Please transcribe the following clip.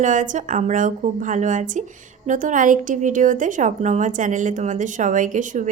আছো, আমরাও খুব ভালো আছি। নতুন আরেকটি ভিডিওতে স্বপ্নমা চ্যানেলে তোমাদের সবাইকে শুভেচ্ছা।